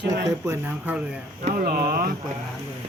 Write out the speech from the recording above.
ไม่เคยเปิดน้ำเข้าเลยอะ เอาเหรอ ไม่เคยเปิดน้ำเลย